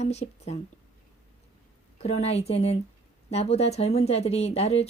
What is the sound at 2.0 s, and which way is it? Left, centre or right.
Speech, left.